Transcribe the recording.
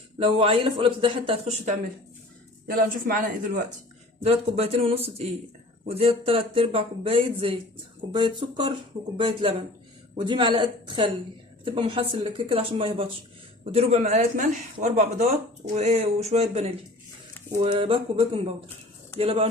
لو عيله في أولى ابتدائي حتى هتخش تعملها. يلا نشوف معانا إيه دلوقتي. دولت كوبايتين ونص دقيق، وديت 3/4 كوباية زيت، كوباية سكر، وكوبايه لبن، ودي معلقه خل بتبقى محسن للكيك كده عشان ما يهبطش، ودي ربع معلقه ملح، وأربع بيضات، وإيه وشوية فانيليا، وباكو baking powder. يلا بقى.